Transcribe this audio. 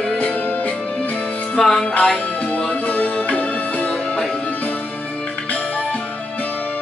Vang anh mùa thu cũng vương mây mờ.